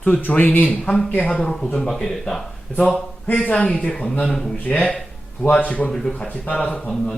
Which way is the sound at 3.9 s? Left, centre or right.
Centre.